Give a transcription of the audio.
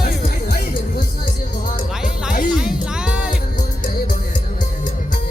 ไหล ไหล ไหล ไหล